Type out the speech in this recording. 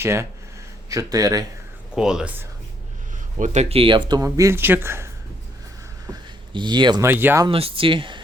Ще 4 колеса. Отакий автомобільчик є в наявності.